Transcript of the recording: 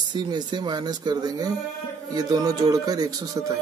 80 में से माइनस कर देंगे ये दोनों जोड़कर 127।